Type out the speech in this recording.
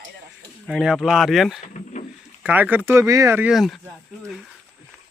आणि आपला आर्यन काय करतोय बे आर्यन?